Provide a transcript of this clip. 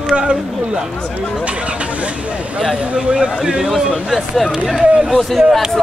Ya, ya. Ami tanbe gosta, ma mi dja sabe. Mi gosta di rasa.